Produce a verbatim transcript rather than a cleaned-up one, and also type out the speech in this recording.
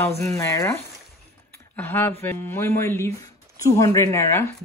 Thousand naira. I have um, moi moi leaf, two hundred naira.